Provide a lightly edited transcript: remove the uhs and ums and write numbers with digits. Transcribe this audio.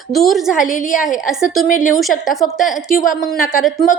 दूर झालेली आहे असं तुम्ही लिहू शकता फक्त, किंवा मग नकारात्मक.